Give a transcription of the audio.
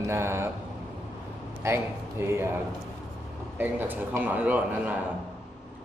Ăn thì ăn thật sự không nổi rồi nên là.